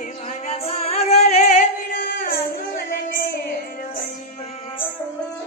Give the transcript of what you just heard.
मारा बागले बिना।